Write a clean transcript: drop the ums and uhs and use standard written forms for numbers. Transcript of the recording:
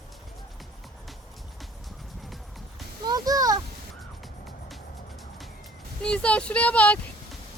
Ne oldu? Nisa şuraya bak.